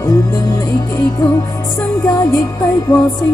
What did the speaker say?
無論你幾高，身價亦低過青。